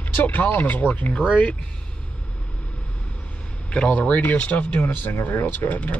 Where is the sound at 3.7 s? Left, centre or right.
Left.